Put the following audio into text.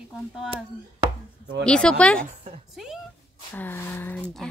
Con todas. ¿Hizo pues? Sí. Ah, ya.